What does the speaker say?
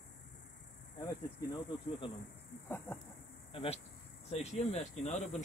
Er wird jetzt genau da zuverlangt. Er wird, sein Schirm wird genau da beim.